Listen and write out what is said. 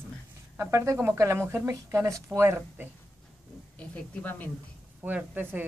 Aparte, como que la mujer mexicana es fuerte. Efectivamente. Fuerte, se